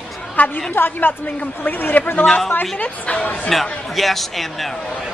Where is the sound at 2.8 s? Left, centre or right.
Left.